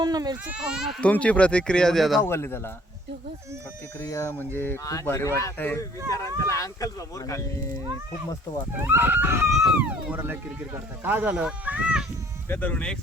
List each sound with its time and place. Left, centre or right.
0.0 s speech: right
0.4 s speech: centre
1.0 s speech: centre
2.2 s speech: left
4.1 s speech: left
4.8 s speech: left
5.0 s speech: left
5.5 s speech: left
6.1 s speech: left
8.7 s a sound: right
9.5 s speech: centre
9.7 s a sound: centre
10.6 s speech: right
12.5 s speech: left